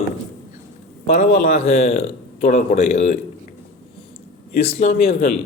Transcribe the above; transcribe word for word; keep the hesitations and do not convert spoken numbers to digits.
பரவலாக தொடர்புடையது. இஸ்லாமியர்கள்.